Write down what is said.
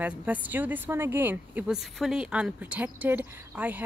Basjoo. This one again, it was fully unprotected. I